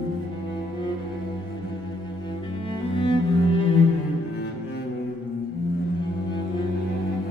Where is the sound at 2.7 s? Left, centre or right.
Centre.